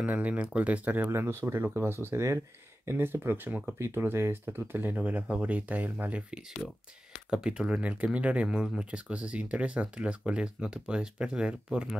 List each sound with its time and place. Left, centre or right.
0.1 s speech: centre
3.7 s speech: right; by 8.5 s centre
8.5 s speech: centre
8.7 s speech: centre